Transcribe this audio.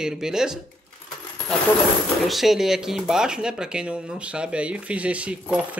Beleza? Tá toda... Eu selei aqui embaixo, né? Pra quem não sabe aí, fiz esse cofre.